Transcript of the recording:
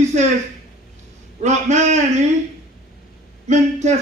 He says, Rahmani min.